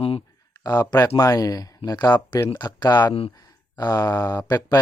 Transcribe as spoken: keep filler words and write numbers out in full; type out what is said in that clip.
แปลกใหม่นะครับเป็นอาการ แปลก